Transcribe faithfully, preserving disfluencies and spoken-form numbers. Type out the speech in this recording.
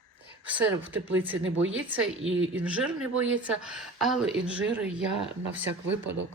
Все в теплиці не боїться, і інжир не боїться, але інжири я на всяк випадок.